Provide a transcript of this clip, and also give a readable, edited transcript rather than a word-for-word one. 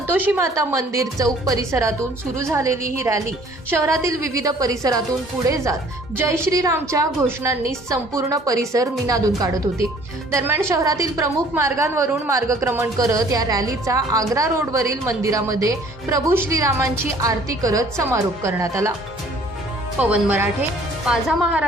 संतोषी माता मंदिर चौक परिसरातून सुरू झालेली ही रॅली शहरातील विविध परिसरातून पुढे जात जय श्रीरामच्या घोषणांनी संपूर्ण परिसर निनादून काढत होती. दरम्यान शहरातील प्रमुख मार्गांवरून मार्गक्रमण करत या रॅलीचा आग्रा रोडवरील मंदिरामध्ये प्रभू श्रीरामांची आरती करत समारोप करण्यात आला. पवन मराठे, माझा महाराष्ट्र.